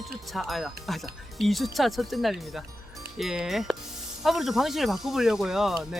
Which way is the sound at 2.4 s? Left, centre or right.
Centre.